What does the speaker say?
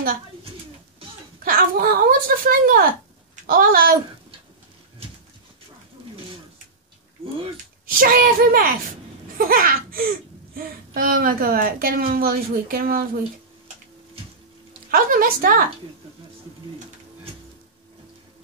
I wanted the flinger. Oh, hello. Shut FMF. Oh my god, right. Get him on while he's weak. Get him while he's weak. How did I miss that?